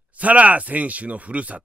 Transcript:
サラー選手のふるさと。